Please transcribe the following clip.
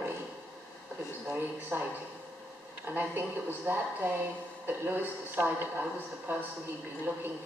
But it was very exciting. And I think it was that day that Lewis decided I was the person he'd been looking